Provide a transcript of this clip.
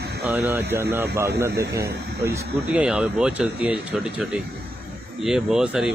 आना जाना भागना देखें। और स्कूटियाँ यहाँ पे बहुत चलती हैं छोटी छोटी, ये बहुत सारी।